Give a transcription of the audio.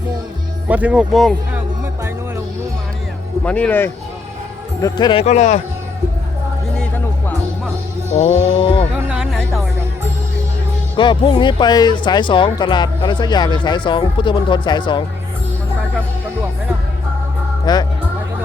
โมง มาถึง6 โมง ผมไม่ไปนู่นแล้วผมรู้มานี่อ่ะ มานี่เลยดึกแค่ไหนก็รอ ที่นี่สนุกกว่าผมอ่ะ โอ้ แล้วงานไหนต่ออีกอะ ก็พรุ่งนี้ไปสาย2ตลาดอะไรสักอย่างเลยสาย2พุทธมณฑลสาย2 มันไปก็สะดวกไหมล่ะ ฮะ ไปสะดวก